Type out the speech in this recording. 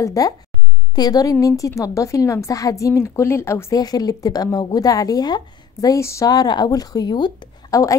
ده تقدري ان انتي تنضفي الممسحة دي من كل الاوساخ اللي بتبقى موجودة عليها زي الشعر أو الخيوط أو اي.